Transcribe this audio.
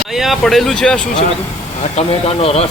અહીંયા પડેલું છે, આ શું છે બધું? આ ટમેટાનો રસ.